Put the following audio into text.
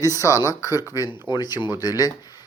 Medisana 40012 modeli.